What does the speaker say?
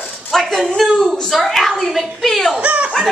Like the news or Ally McBeal.